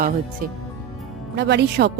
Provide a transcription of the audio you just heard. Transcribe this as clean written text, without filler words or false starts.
হচ্ছে। আমরা বাড়ির সকল।